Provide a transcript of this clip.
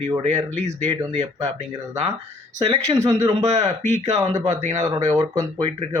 உடைய release date வந்து எப்போ அப்படிங்கிறது தான். ஸோ எலெக்ஷன்ஸ் வந்து ரொம்ப பீக்காக வந்து பார்த்தீங்கன்னா அதனுடைய ஒர்க் வந்து போயிட்டுருக்கு.